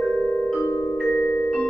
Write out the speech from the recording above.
(no speech)